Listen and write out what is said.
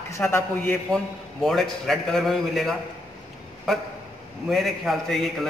के साथ आपको ये phone Bordeaux red colour में भी मिलेगा, पर मेरे ख्याल से ये कलर।